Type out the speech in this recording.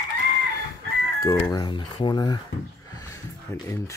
Go around the corner and into